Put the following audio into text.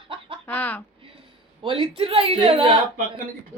వాళ్ళు ఇచ్చిర్రా ఇలేదా? పక్క నుంచి.